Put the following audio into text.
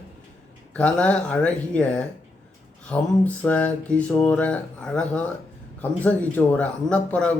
கல அழகிய ஹம்ச கிஷோர அழகா ஹம்சகிஷோர அன்னப்பறவை.